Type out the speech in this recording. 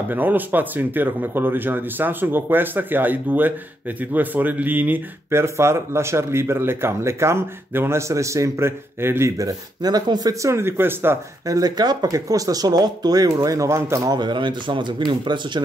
Abbiano o lo spazio intero come quello originale di Samsung o questa che ha i due, vedete, i due forellini per far lasciare libere le cam. Le cam devono essere sempre libere. Nella confezione di questa LK, che costa solo 8,99 euro, veramente su Amazon, quindi un prezzo.